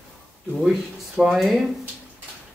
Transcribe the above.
Durch 2.